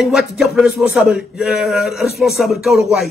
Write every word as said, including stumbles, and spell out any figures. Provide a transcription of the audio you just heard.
Nañ wàcc jàppale responsable responsable Kaolack waay.